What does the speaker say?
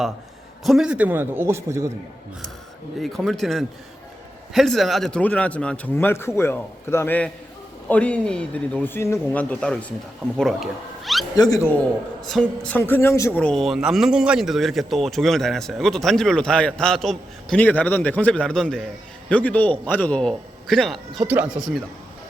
커뮤니티 때문에도 오고 싶어지거든요. 이 커뮤니티는 헬스장은 아직 들어오진 않았지만 정말 크고요. 그 다음에 어린이들이 놀 수 있는 공간도 따로 있습니다. 한번 보러 갈게요. 여기도 sunken 형식으로 남는 공간인데도 이렇게 또 조경을 다 해놨어요. 이것도 단지별로 다 좀 분위기가 다르던데, 컨셉이 다르던데, 여기도 마저도 그냥 허투루 안 썼습니다.